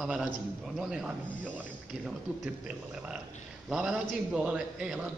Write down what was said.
Vara simbolo non è la migliore, perché sono tutte belle le vare. La vara simbolo è la